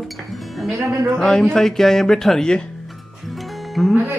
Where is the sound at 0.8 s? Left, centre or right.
Right.